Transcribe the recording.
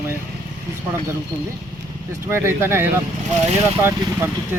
తీసుకోవడం జరుగుతుంది. ఎస్టిమేట్ అయితేనే హైయర్ అథారిటీకి పంపించే.